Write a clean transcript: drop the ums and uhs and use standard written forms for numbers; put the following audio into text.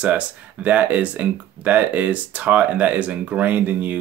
That is taught and that is ingrained in you.